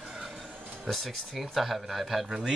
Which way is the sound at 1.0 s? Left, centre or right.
Centre.